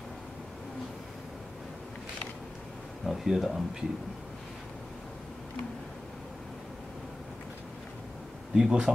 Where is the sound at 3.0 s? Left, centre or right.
Centre.